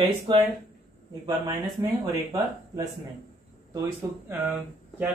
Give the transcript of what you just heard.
Square एक बार minus में और एक बार प्लस में, तो इसको क्या।